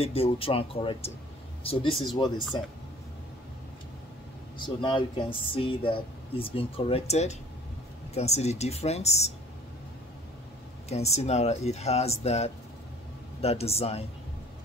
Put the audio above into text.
They will try and correct it. So this is what they sent. So now you can see that it's been corrected. You can see the difference. You can see now that it has that design.